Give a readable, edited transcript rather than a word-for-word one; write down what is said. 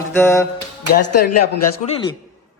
तिथं गॅस तर आणले आपण. गॅस कुठे गेली?